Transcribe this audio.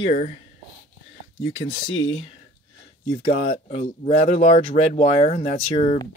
Here you can see you've got a rather large red wire, and that's your